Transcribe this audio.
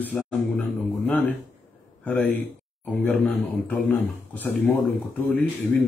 Islam ngu nanɗon ngun naane, haray on wernaama, on tolnaama. Ko saɗi mooɗon ko tooli e